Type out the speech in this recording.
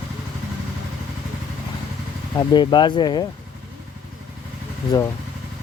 આ બે બાજે છે જો.